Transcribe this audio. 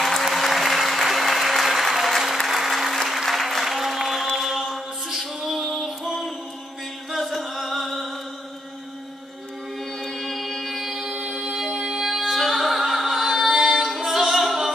Hansı şuxun bilməzəm.